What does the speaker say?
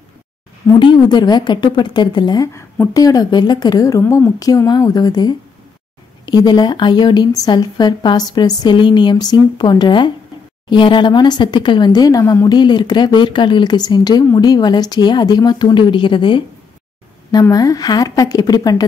முடி உதிர்வை கட்டுப்படுத்துறதுல முட்டையோட வெள்ளைக்கரு ரொம்ப முக்கியமாக உதவுது. இதில் iodine, sulphur, phosphorus, selenium, zinc போன்ற ஏராளமான சத்துக்கள் நம்ம முடியில் இருக்கிற வேர்க்கால்களுக்கு சென்று முடி வளர்ச்சியை அதிகமாக தூண்டி விடுகிறது. நம்ம ஹேர் பேக் எப்படி பண்ணுறது?